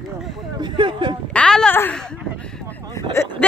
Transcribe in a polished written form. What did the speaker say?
I love.